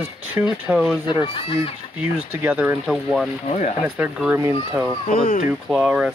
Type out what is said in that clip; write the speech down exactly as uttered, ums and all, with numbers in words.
Two toes that are fused, fused together into one. Oh, yeah. And it's their grooming toe, called mm. a dew claw or a